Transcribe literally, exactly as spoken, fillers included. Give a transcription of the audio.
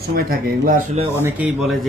সময় থাকে। এগুলো আসলে অনেকেই বলে যে।